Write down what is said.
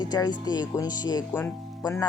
40 ते 1949.